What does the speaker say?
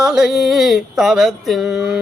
தவத்தின்.